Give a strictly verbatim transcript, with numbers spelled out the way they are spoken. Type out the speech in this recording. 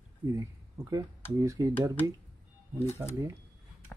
ये देखिए, ओके। अभी इसके इधर भी वो निकाल दिए।